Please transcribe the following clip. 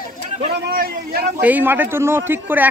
এই মাঠের জন্য ঠিক করে।